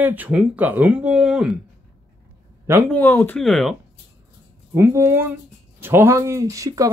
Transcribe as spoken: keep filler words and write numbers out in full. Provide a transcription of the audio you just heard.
종가, 음봉은 양봉하고 틀려요. 음봉은 저항이 시가가.